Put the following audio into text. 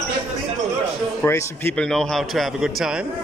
Croatian people know how to have a good time.